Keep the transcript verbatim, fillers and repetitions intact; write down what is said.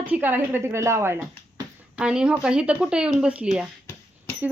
करा इकडे तिकडे लावायला. आणि हो का, इथं कुठं येऊन बसली या.